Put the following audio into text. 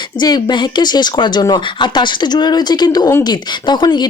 যে মেহেককে শেষ করার জন্য, আর তার সাথে জুড়ে রয়েছে কিন্তু অঙ্কিত। তখন।